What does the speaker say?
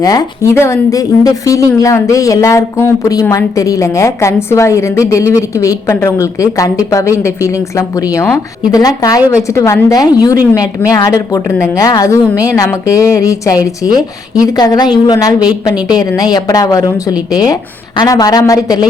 இதை வந்து இந்த ஃபீலிங்லாம் வந்து எல்லாருக்கும் புரியுமான்னு தெரியலங்க. கன்சீவாக இருந்து டெலிவரிக்கு வெயிட் பண்ணுறவங்களுக்கு கண்டிப்பாகவே இந்த ஃபீலிங்ஸ்லாம் புரியும். இதெல்லாம் காய வச்சுட்டு வந்தேன். Urine மேட்டுமே order போட்டிருந்தேங்க. அதுவுமே நமக்கு ரீச் ஆயிடுச்சு. இதுக்காக தான் இவ்வளோ நாள் வெயிட் பண்ணிகிட்டே இருந்தேன், எப்படா வரும்னு சொல்லிட்டு. ஆனால் வரா மாதிரி தெரியல.